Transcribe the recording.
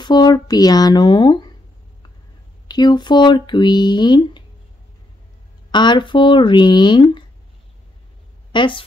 For piano, Q for queen, R for ring, S.